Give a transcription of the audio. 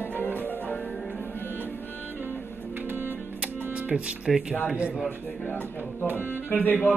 Spet šteker, pizda. Ja, je gor šteker, ja, evo to. Kar daj gor.